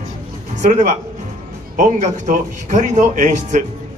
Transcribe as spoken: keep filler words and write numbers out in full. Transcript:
それでは音楽と光の演出。